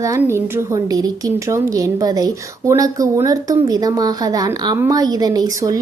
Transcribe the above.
நின்று கொண்டிருக்கின்றோம் என்பதை உனக்கு உணர்த்தும் விதமாக தான் அம்மா இதனை சொல்லி.